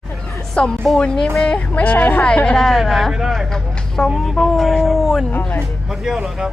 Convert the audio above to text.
สมบูรณ์นี่ไม่ใช่ไทยไม่ได้นะ ไม่ได้ครับผม สมบูรณ์ เอาอะไรดี มาเที่ยวเหรอครับ